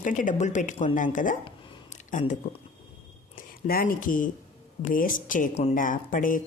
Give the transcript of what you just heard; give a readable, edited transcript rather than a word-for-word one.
ఎందుకంటే డబ్బులు పెట్టుకున్నాం కదా, అందుకు దానికి వేస్ట్ చేయకుండా.